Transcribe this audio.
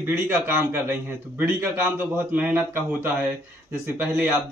बीड़ी का काम कर रही हैं, तो बीड़ी का काम तो बहुत मेहनत का होता है। जैसे पहले आप।